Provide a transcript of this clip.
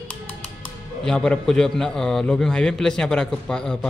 यहाँ पर आपको जो अपना low beam high beam plus यहाँ पर आपको।